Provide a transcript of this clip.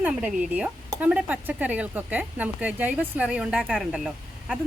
നമ്മുടെ വീഡിയോ നമ്മുടെ പച്ചക്കറികൾക്കൊക്കെ നമുക്ക് ജൈവ സ്ലറി ഉണ്ടാക്കാറുണ്ടല്ലോ, അത്.